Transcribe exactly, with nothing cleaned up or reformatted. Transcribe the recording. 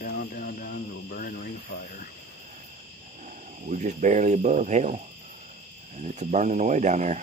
Down, down, down into a burning ring of fire. We're just barely above hell, and it's a burning away down there.